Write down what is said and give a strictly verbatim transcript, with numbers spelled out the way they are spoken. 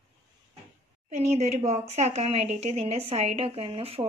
അപ്പോൾ ഇനി ഇതൊരു ബോക്സ് ആക്കാൻ വേണ്ടിയിട്ട് ഇതിന്റെ സൈഡൊക്കെ ഒന്ന് ഫോൾഡ്.